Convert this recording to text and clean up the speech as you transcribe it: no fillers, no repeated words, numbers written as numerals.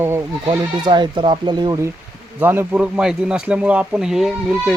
क्वालिटीचं आहे. तर आपल्याला एवढी जाणीवपूर्वक माहिती नसल्यामुळं आपण हे मिल्क.